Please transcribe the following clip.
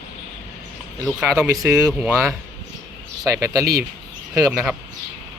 ลูกค้าต้องไปซื้อหัว ใส่แบตเตอรี่เพิ่มนะครับ